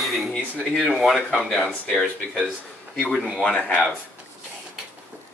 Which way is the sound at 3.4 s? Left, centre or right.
Left.